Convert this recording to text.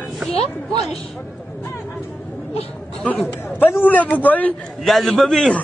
Ye, gonsh. Pan wule bu koy, lal ba bi.